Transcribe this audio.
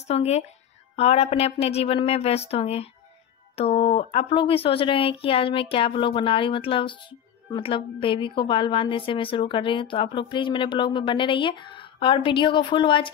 होंगे और अपने अपने जीवन में व्यस्त होंगे। तो आप लोग भी सोच रहे हैं कि आज मैं क्या ब्लॉग बना रही हूँ, मतलब बेबी को बाल बांधने से मैं शुरू कर रही हूँ। तो आप लोग प्लीज़ मेरे ब्लॉग में बने रहिए और वीडियो को फुल वॉच।